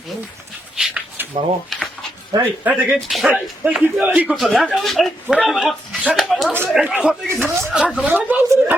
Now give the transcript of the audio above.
মারো। এই এই দেখি, এই, কি করছো? হ্যাঁ, এই, এই, এই।